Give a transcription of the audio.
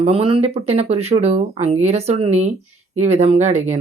నుండి పుట్టిన పురుషుడు అంగీరసుడిని ఈ విధంగా అడిగాను.